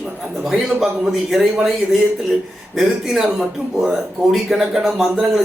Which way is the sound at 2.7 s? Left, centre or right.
Centre.